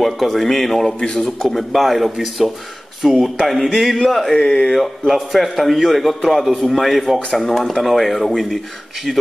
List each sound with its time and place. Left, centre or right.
0.0 s a man's voice: centre
0.9 s speech: left
1.2 s a man's voice: centre
3.4 s a man's voice: centre
4.4 s speech: centre
4.7 s a man's voice: centre